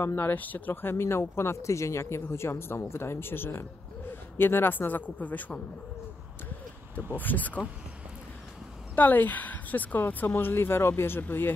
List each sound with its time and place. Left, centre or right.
0.0 s speech: left
7.1 s speech: left
8.9 s speech: left